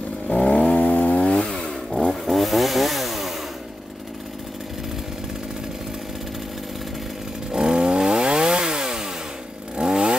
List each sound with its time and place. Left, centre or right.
0.3 s vehicle: left
1.3 s chainsaw: centre
1.9 s chainsaw: centre
7.5 s chainsaw: centre